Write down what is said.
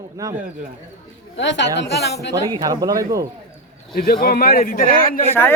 নাম পরে কি খারাপ বলা লাগবো?